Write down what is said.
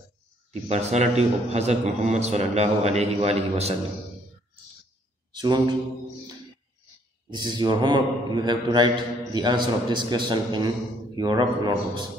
The personality of Hazrat Muhammad sallallahu alaihi wasallam. Student, this is your homework. You have to write the answer of this question in your rough notebooks.